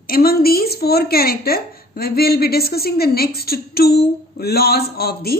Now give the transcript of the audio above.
Among these four characters, we will be discussing the next two laws of the